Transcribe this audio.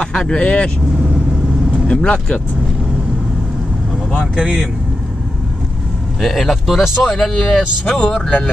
واحد إيش؟ ملقط. رمضان كريم. لك طول السحور.